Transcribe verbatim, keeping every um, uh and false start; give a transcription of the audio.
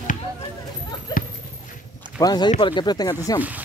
Pónganse ahí para que presten atención.